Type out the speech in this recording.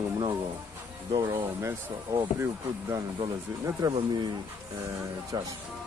Mnogo dobro ovo meso, ovo prvi put dan dolazi. Ne treba mi čaša.